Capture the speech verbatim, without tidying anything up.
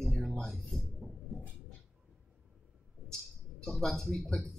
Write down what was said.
In your life. Talk about three quick